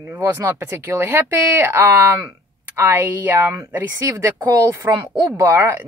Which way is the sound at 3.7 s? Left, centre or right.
Right.